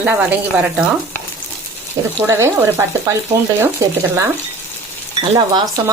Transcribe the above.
நல்லா வதங்கி வரட்டும். இது கூடவே ஒரு 10 பல் பூண்டையும் சேர்த்துக்கலாம். நல்லா வாசமாக.